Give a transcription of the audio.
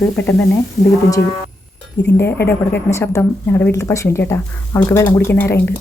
പെട്ടെന്ന് തന്നെ എന്ത് കിട്ടും ചെയ്യും. ഇതിന്റെ ഇടയിൽ കൂടെ കേൾക്കുന്ന ശബ്ദം ഞങ്ങളുടെ വീട്ടിലത്തെ പശുവിന്റെ കേട്ടാ. അവൾക്ക് വെള്ളം കുടിക്കാൻ നേരമുണ്ട്.